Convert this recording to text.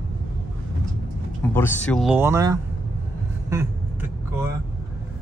Барселона. Такое.